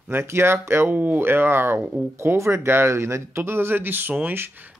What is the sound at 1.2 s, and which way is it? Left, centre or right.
Speech, right.